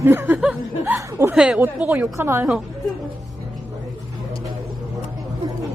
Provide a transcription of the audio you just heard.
왜 옷 보고 욕하나요?